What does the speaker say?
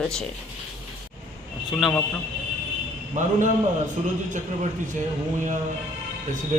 છે. શું નામ આપનું? મારું નામ સુરજીત ચક્રવર્તી છે. હું અહીંયા પ્રેસિડેન્ટ.